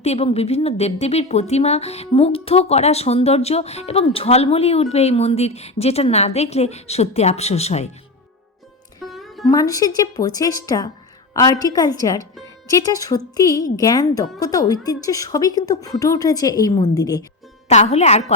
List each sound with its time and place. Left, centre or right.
0.0 s a woman's voice: left
9.1 s music: centre
9.5 s a woman's voice: centre
17.7 s a woman's voice: left